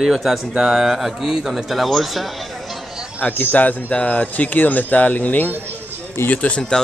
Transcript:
Está sentada aquí, donde está la bolsa. Aquí está sentada Chiqui, donde está Ling Ling. Y yo estoy sentado.